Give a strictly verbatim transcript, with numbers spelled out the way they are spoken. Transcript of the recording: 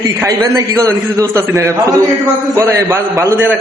কি খাইবেন না কি করবেন কিছু দোস্ত আছি না, শুধু করে বালু দিয়ে।